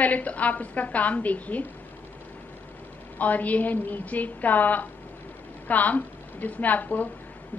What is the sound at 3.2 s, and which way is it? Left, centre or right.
A woman's voice, left.